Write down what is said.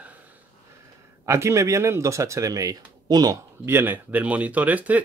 Aquí me vienen dos HDMI. Uno viene del monitor este.